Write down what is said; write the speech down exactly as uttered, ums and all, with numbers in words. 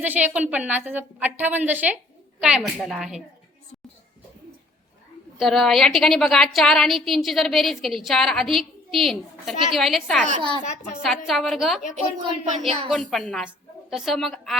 जसे एकोणपन्नास, तसं अठ्ठावन्न जसे काय म्हटलेलं आहे. तर अ, या ठिकाणी बघा, चार आणि तीनची जर बेरीज केली, चार अधिक तीन तर किती व्हायले? सात. मग सातचा वर्ग एकोणपन्नास. तसं मग.